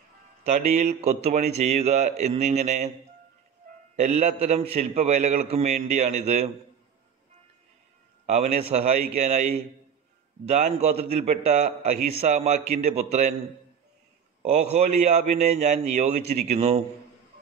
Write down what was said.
തടിയിൽ കൊത്തുപണി ചെയ്യുക എന്നിങ്ങനെ എല്ലാത്തരം ശില്പവേലകൾക്കും വേണ്ടിയാണിത്. അവനെ സഹായിക്കാനായി ദാൻ ഗോത്രത്തിൽപ്പെട്ട അഹീസാമാക്കിന്റെ പുത്രൻ ഓഹോലിയാബിനെ ഞാൻ നിയോഗിച്ചിരിക്കുന്നു.